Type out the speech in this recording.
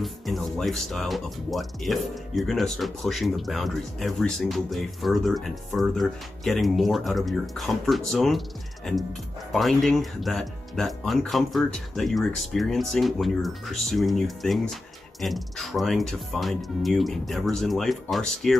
In a lifestyle of what if, you're gonna start pushing the boundaries every single day further and further, getting more out of your comfort zone and finding that uncomfort that you were experiencing when you were pursuing new things and trying to find new endeavors in life are scary.